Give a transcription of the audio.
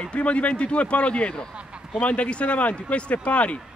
Il primo di 22 e palo dietro. Comanda chi sta davanti, questo è pari.